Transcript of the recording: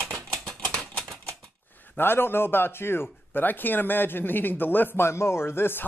Now, I don't know about you, but I can't imagine needing to lift my mower this